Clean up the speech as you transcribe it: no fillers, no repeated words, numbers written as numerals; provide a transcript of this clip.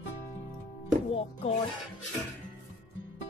鍋蓋。